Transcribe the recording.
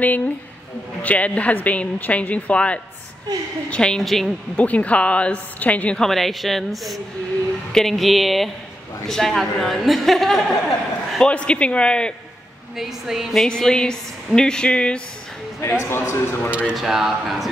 Jed has been changing flights, changing booking cars, changing accommodations, getting gear. Because I have none. Bought a skipping rope, knee sleeves, new shoes. Any sponsors that want to reach out, now's